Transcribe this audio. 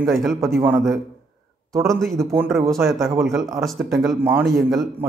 தேங்காய்கள் பதிவானது. தொடர்ந்து இது போன்ற விவசாய தகவல்கள், அரசு திட்டங்கள், மானியங்கள்.